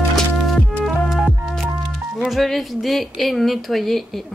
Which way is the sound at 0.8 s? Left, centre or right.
Centre.